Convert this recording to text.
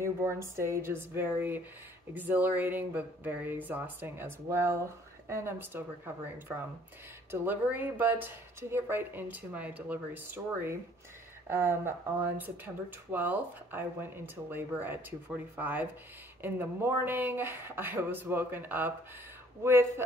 Newborn stage is very exhilarating, but very exhausting as well. And I'm still recovering from delivery, but to get right into my delivery story, on September 12th, I went into labor at 2:45 in the morning. I was woken up with